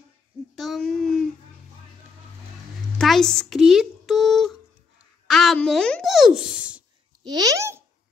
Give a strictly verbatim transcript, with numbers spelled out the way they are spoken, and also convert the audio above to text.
Então, tá escrito Among Us? Hein?